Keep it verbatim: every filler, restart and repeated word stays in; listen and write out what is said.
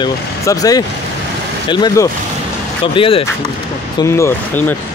সব সেই হেলমেট দো, সব ঠিক আছে, সুন্দর হেলমেট।